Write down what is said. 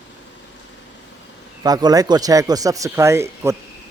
ฝากกดไลค์กดแชร์กด Subscribe กด